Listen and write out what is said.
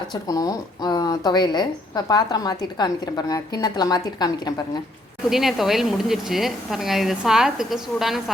அரைச்சிருக்கணும் துவையல். இப்போ பாத்திரம் மாற்றிட்டு காமிக்கிறேன் பாருங்கள், கிண்ணத்தில் மாற்றிட்டு காமிக்கிறேன் பாருங்கள். புதினா துவையல் முடிஞ்சிருச்சு பாருங்கள். இது சாதத்துக்கு சூடான.